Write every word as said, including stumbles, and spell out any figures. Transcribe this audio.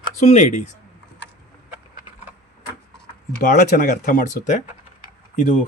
ಸುಮ್ಮನೆ ಇಡಿ. ಭಾಳ ಚೆನ್ನಾಗಿ ಅರ್ಥ ಮಾಡಿಸುತ್ತೆ ಇದು.